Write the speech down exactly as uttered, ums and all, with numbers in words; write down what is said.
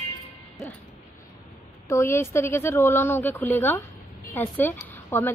तो ये इस तरीके से रोल ऑन होके खुलेगा ऐसे। और मैं।